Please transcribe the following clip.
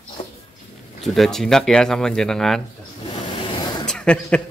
Sudah jinak ya sama jenengan.